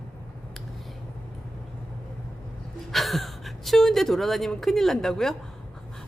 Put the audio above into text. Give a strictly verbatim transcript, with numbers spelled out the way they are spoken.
추운데 돌아다니면 큰일 난다고요?